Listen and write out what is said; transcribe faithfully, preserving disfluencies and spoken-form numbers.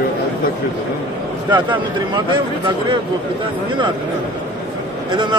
Закрыто, да? Да, там внутри модем, подогрев, блок питания. Не надо, не надо. Это на